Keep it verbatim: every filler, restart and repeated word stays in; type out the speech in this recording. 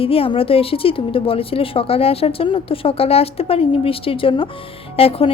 দিদি আমরা তো এসেছি, তুমি তো বলেছিলে সকালে আসার জন্য, তো সকালে আসতে পারিনি বৃষ্টির জন্য, এখন।